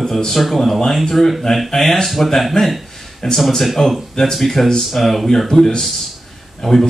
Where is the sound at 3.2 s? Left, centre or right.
Left.